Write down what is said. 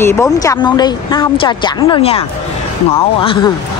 Gì 400 luôn đi, nó không cho chẳng đâu nha. Ngộ à.